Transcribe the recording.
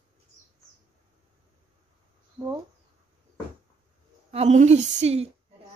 Bo. Amunisi.